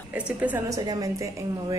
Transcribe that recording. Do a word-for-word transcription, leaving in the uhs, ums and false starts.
Estoy pensando seriamente en mover.